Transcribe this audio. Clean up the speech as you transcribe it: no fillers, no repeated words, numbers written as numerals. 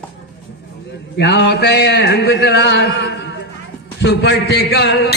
क्या होता है अंकुतला सुपर टेकल।